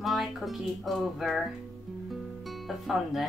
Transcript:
My cookie over the fondant.